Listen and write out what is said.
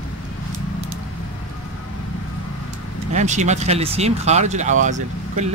اهم شيء ما تخلي سيم خارج العوازل. كله.